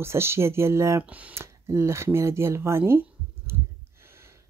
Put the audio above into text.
Sachet ديال الخميره ديال ال vanille.